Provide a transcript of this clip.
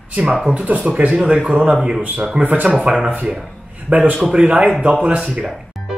Sì, ma con tutto sto casino del coronavirus, come facciamo a fare una fiera? Beh, lo scoprirai dopo la sigla.